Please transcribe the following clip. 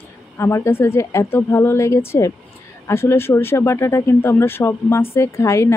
আমার কাছে যে এত ভালো লেগেছে। আসলে সরিষা বাটাটা কিন্তু আমরা সব মাছে খাই না।